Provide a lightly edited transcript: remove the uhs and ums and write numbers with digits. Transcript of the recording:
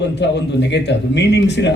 ಒಂದು ನೆಗೆತ, ಅದು ಮೀನಿಂಗ್ಸಿನ.